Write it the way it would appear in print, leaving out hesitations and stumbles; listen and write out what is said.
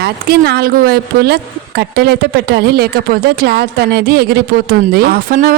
Cloth కి నాలుగు వైపులా కట్టెలు అయితే పెట్టాలి, లేకపోతే క్లాత్ అనేది ఎగిరిపోతుంది. Half an hour.